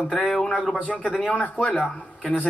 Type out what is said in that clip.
Encontré una agrupación que tenía una escuela que necesitaba.